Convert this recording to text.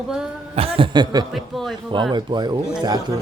เบิดเหมาไปปล่อยเพราะว่า ขอไปปล่อยโอ้สาธุ